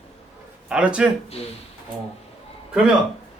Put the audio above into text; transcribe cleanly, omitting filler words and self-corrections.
알았지? 네. 어. 그러면.